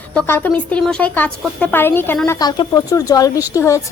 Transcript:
তো কালকে মিস্ত্রি মশাই কাজ করতে পারেনি, কেননা কালকে প্রচুর জল বৃষ্টি হয়েছে।